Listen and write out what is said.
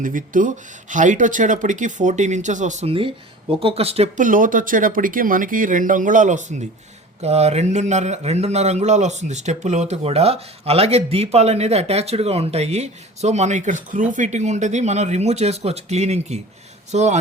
With height వచ్చేటప్పటికి 14 inches వస్తుంది. ఒక్కొక్క స్టెప్ లోతు వచ్చేటప్పటికి మనకి 2 అంగుళాలు వస్తుంది. 2.5 అంగుళాలు వస్తుంది స్టెప్ లోతు కూడా. అలాగే దీపాలు అనేది అటాచ్డ్గా ఉంటాయి. సో మనం ఇక్కడ స్క్రూ ఫిట్టింగ్ ఉంటుంది, మనం రిమూవ్ చేసుకోవచ్చు క్లీనింగ్కి. సో.